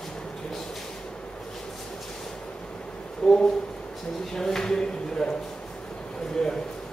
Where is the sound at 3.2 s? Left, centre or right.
Centre.